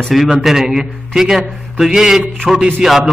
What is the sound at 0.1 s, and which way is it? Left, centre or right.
A man's voice, centre.